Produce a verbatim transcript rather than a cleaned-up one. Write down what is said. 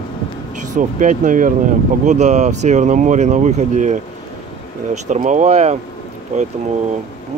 Часов пять, наверное. Погода в Северном море на выходе штормовая, поэтому